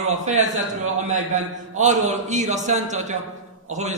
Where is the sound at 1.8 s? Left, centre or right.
Centre.